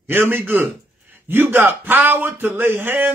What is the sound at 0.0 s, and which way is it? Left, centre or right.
A man's voice, right.